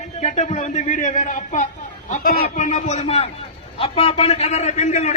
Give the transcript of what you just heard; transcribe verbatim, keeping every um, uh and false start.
கெட்ட புள்ள வந்து வீடியோ வேற. அப்பா அப்பா அப்பான்னா போதுமா? அப்பா அப்பான்னு கதற பெண்களுடைய.